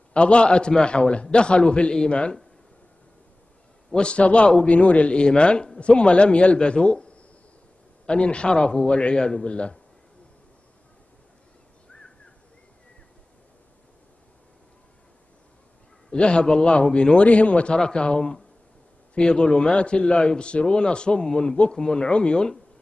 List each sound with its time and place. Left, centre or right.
0.1 s a man's voice: left
3.9 s a man's voice: left
16.1 s a man's voice: left
17.7 s a man's voice: left